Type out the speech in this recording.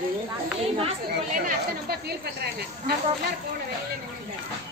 தம்பி மாஸ்க் போடலன்னு அத்தை ரொம்ப ஃபீல் பண்றாங்க. உள்ளார போகல, வெளியில நின்னுட்டாங்க.